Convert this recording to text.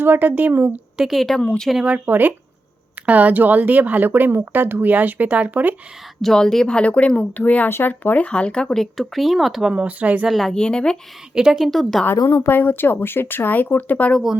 Water দিয়ে মুখ থেকে এটা মুছে নেওয়ার পরে জল দিয়ে ভালো করে মুখটা ধুয়ে আসবে। তারপরে জল দিয়ে ভালো করে মুখ ধুয়ে আসার পরে হালকা করে একটু ক্রিম অথবা ময়শ্চারাইজার লাগিয়ে নেবে। এটা কিন্তু দারুণ উপায় হচ্ছে, অবশ্যই ট্রাই করতে পারো।